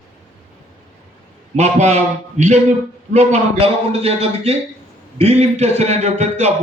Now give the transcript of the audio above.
మా ఇల్లు మనం గెలవకుండా చేయడానికి డీలిమిటేషన్ అనేటువంటిది ఆ.